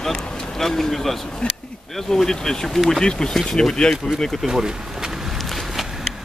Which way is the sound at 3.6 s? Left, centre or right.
Left.